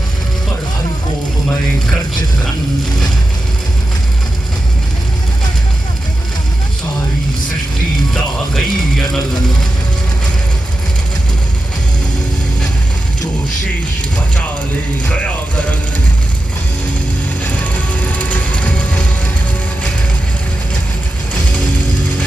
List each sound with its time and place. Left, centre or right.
8.1 s music: centre
15.0 s music: centre
17.4 s music: centre